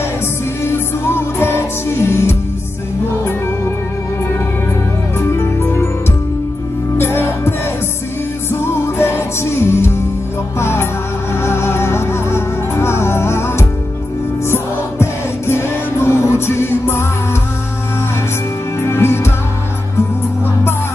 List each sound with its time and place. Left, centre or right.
0.7 s music: left
5.2 s music: left
7.0 s music: left
18.8 s music: left